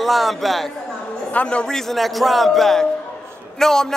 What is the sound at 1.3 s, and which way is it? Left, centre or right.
A man's voice, centre.